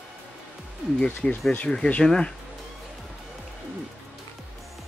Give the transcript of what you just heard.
ये इसकी स्पेसिफिकेशन है।